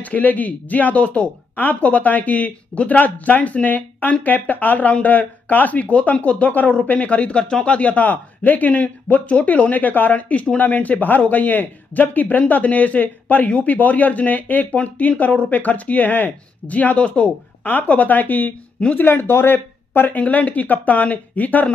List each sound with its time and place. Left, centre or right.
0.0 s a man's voice: left
20.2 s a man's voice: left